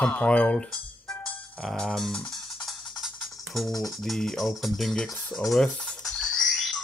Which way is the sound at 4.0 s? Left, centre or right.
Centre.